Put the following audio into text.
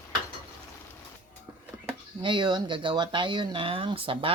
Ngayon, gagawa tayo ng sabaw.